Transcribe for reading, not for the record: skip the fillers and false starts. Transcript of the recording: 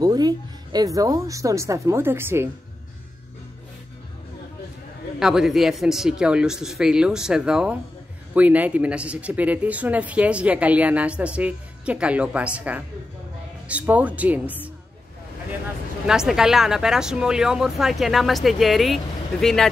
Μπούρη, εδώ στον σταθμό ταξί. Από τη διεύθυνση και όλους τους φίλους εδώ που είναι έτοιμοι να σας εξυπηρετήσουν, ευχές για καλή Ανάσταση και καλό Πάσχα. Sport Jeans. Να είστε καλά, να περάσουμε όλοι όμορφα και να είμαστε γεροί, δυνατοί.